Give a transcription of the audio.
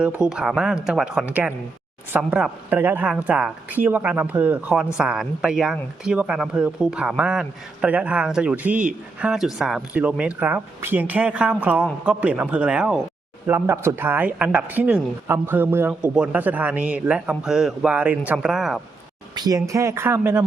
ภูผาม่านจังหวัดขอนแก่นสำหรับระยะทางจากที่ว่าการอำเภอคอนสารไปยังที่ว่าการอำเภอภูผาม่าน ระยะทางจะอยู่ที่ 5.3 กิโลเมตรครับ เพียงแค่ข้ามคลองก็เปลี่ยนอำเภอแล้ว ลำดับสุดท้ายอันดับที่ 1 อำเภอเมืองอุบลราชธานี และอำเภอวารินชำราบ เพียงแค่ข้ามแม่น้ำ